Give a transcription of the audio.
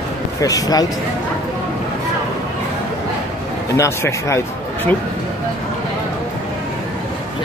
Vers fruit. En naast vers fruit snoep.